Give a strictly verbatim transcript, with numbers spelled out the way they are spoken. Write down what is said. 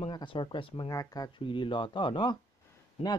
Mga ka-Swertres, mga ka three D Lotto, no?